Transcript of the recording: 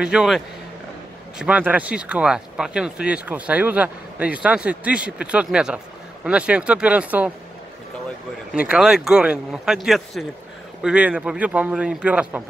Призеры чемпионата Российского спортивно-студенческого союза на дистанции 1500 метров. У нас сегодня кто первенствовал? Николай Горин. Николай Горин. Молодец сегодня. Уверенно победил, по-моему, уже не первый раз, по-моему.